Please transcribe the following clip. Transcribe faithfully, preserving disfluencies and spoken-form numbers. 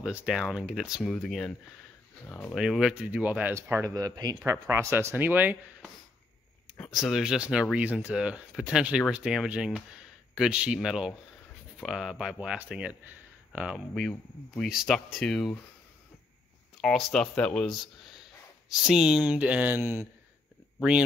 This down and get it smooth again. Uh, we have to do all that as part of the paint prep process anyway, so there's just no reason to potentially risk damaging good sheet metal uh, by blasting it. Um, we, we stuck to all stuff that was seamed and reinforced.